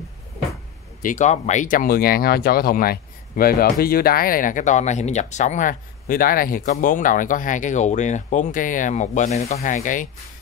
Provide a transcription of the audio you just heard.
Chỉ có 710.000 thôi cho cái thùng này. Về ở phía dưới đáy đây nè, cái ton này thì nó dập sóng ha. Dưới đáy đây thì có bốn đầu này có hai cái gù đi nè, bốn cái, một bên đây nó có hai cái.